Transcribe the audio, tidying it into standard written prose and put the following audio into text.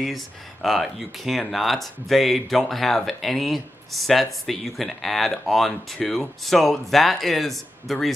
You cannot. They don't have any sets that you can add on to. So that is the reason.